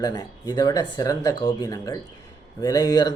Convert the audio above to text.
உள்ளன. இதைவிட சிறந்த கௌபீனங்கள், விலையுயர்ந்த.